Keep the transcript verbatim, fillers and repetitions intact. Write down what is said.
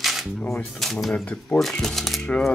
Ось тут монети Польщі, США.